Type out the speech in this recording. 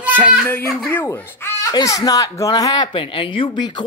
10 million viewers. It's not gonna happen. And you be quiet.